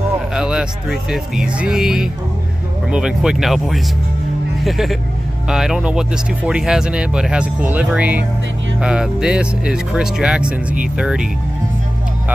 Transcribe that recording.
LS 350Z. We're moving quick now, boys. I don't know what this 240 has in it, but it has a cool livery. This is Chris Jackson's E30.